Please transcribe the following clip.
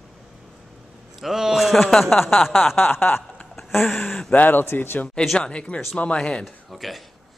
Oh. That'll teach him. Hey, John, hey, come here. Smell my hand. Okay.